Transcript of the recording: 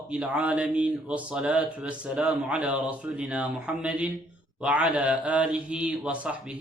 Rabbil alemin ve salatu ve selamu ala Resulina Muhammedin ve ala alihi ve sahbihi.